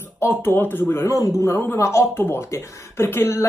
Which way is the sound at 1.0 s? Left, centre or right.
Left.